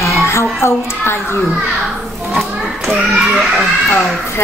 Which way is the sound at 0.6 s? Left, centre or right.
Left.